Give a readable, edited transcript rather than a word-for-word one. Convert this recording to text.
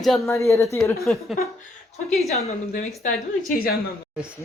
Heyecanlar yaratıyorum. Çok heyecanlandım demek isterdim ama hiç heyecanlanmadım.